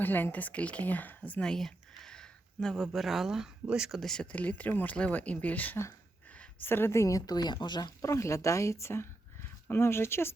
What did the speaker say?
Гляньте, скільки я з неї не вибирала. Близько 10 літрів, можливо, і більше. Всередині туя вже проглядається. Вона вже чисто.